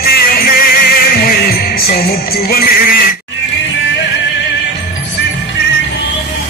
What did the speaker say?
நேர்மை சமத்துவ நெறி.